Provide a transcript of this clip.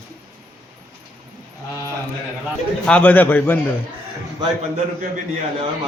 આ બધા ભાઈબંધો. ભાઈ, 15 રૂપિયા બી નહીં આલે હવે.